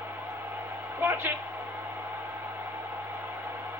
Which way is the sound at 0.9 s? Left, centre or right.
Right.